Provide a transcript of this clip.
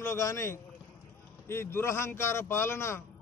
కానీ ఈ దురహంకార పాలన.